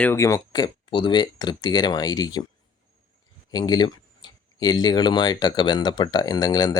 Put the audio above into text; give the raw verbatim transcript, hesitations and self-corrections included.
ആരോഗ്യമൊക്കെ പൊതുവെ തൃപ്തികരമായിരിക്കും. എങ്കിലും എല്ലുകളുമായിട്ടൊക്കെ ബന്ധപ്പെട്ട എന്തെങ്കിലും.